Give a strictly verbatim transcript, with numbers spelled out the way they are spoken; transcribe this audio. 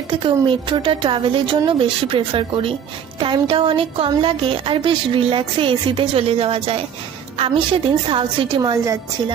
থেকেও মেট্রোটা ট্রাভেলের জন্য বেশি প্রেফার করি। টাইমটাও অনেক কম লাগে আর বেশ রিল্যাক্সে এসিতে চলে যাওয়া যায়। আমি সেদিন সাউথ সিটি মল যাচ্ছিলাম।